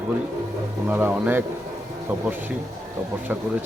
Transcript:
করি। ওনারা অনেক তপস্যা করেছে।